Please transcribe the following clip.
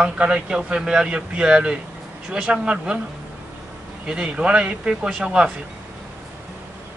Kala i ke au fai mai ali Apia e alu e sue sana galuega. Ke le iloa la i ai pe toe sau afea.